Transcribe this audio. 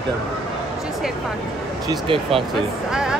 Cheesecake Factory. Cheesecake Factory. بس.